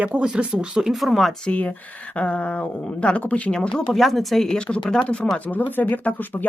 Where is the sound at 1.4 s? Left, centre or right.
Left.